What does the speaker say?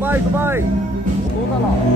두바이, 두바이. 또 달라.